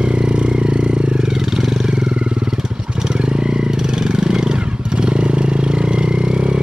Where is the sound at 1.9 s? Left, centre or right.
Right.